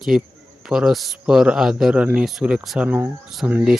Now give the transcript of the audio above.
જે પરસ્પર આદર અને સુરક્ષાનો સંદેશ.